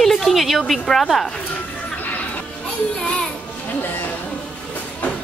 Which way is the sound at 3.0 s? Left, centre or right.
Left.